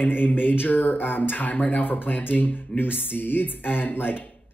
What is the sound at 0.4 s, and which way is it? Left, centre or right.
A man's voice, left.